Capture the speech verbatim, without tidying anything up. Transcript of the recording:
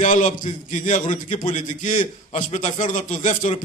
Άλλο από την κοινή αγροτική πολιτική, ας μεταφέρουν από το δεύτερο.